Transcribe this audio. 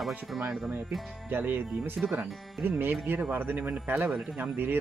අවශ්‍ය ප්‍රමාණයට තමයි අපි ජලය යෙදීම සිදු කරන්නේ. ඉතින් මේ විදිහට වර්ධනය වෙන පැලවලට යම් දිලීර